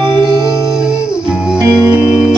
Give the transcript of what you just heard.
Only you.